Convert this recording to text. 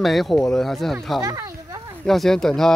没火了，还是很烫，要先等它。